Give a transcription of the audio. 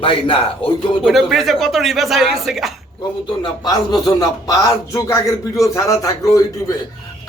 ভাই না, ওই কবুতর ওটা বেচে কত রিভার্স হয়ে গেছে গা। কবুতর না, 5 বছর না, 5 যুগ আগের ভিডিও ছাড়া থাকলো ইউটিউবে।